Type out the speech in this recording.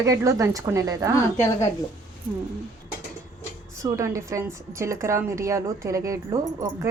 తెల్లగడ్డలు దంచుకునే లేదా? తెల్లగడ్డలు. చూడండి ఫ్రెండ్స్, జీలకర్ర, మిరియాలు, తెల్లగడ్డలు.